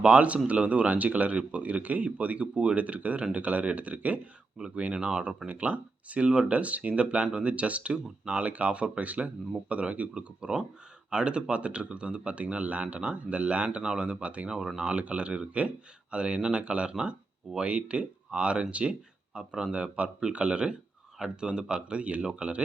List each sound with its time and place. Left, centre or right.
0.0 s speech: right
4.5 s speech: centre